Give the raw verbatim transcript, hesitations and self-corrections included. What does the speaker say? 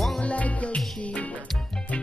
Like a sheep.